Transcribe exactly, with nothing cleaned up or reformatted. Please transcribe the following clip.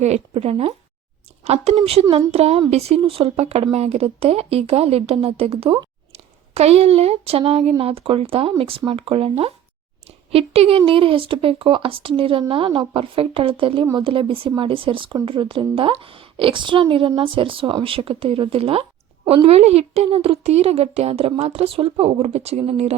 ಇಟ್ಬಿಡೋಣ. ಹತ್ತು ನಿಮಿಷದ ನಂತರ ಬಿಸಿನೂ ಸ್ವಲ್ಪ ಕಡಿಮೆ ಆಗಿರುತ್ತೆ. ಈಗ ಲಿಡ್ಡನ್ನು ತೆಗೆದು ಕೈಯಲ್ಲೇ ಚೆನ್ನಾಗಿ ನಾದ್ಕೊಳ್ತಾ ಮಿಕ್ಸ್ ಮಾಡ್ಕೊಳ್ಳೋಣ. ಹಿಟ್ಟಿಗೆ ನೀರು ಎಷ್ಟು ಬೇಕೋ ಅಷ್ಟು ನೀರನ್ನು ನಾವು ಪರ್ಫೆಕ್ಟ್ ಅಳತೆಯಲ್ಲಿ ಮೊದಲೇ ಬಿಸಿ ಮಾಡಿ ಸೇರಿಸ್ಕೊಂಡಿರೋದ್ರಿಂದ ಎಕ್ಸ್ಟ್ರಾ ನೀರನ್ನು ಸೇರಿಸೋ ಅವಶ್ಯಕತೆ ಇರೋದಿಲ್ಲ. ಒಂದು ವೇಳೆ ಹಿಟ್ಟೇನಾದರೂ ತೀರ ಗಟ್ಟಿ ಆದರೆ ಮಾತ್ರ ಸ್ವಲ್ಪ ಉಗುರು ಬೆಚ್ಚಗಿನ ನೀರನ್ನು.